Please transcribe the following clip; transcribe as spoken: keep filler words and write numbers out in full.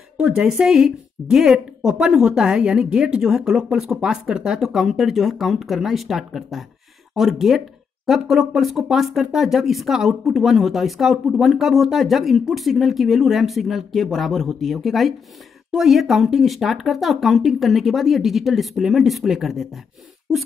तो जैसे ही gate open होता है, यानी गेट जो है क्लॉक पल्स को पास करता है, तो काउंटर जो है काउंट करना स्टार्ट करता है। और गेट कब क्लॉक पल्स को पास करता है? जब इसका आउटपुट वन होता है। इसका आउटपुट वन कब होता है? जब इनपुट सिग्नल की value ramp signal के बराबर होती है। ओके गाइस, तो ये काउंटिंग स्टार्ट करता है और काउंटिंग करने के बाद ये डिजिटल डिस्प्ले में डिस्प्ले कर देता है। उस।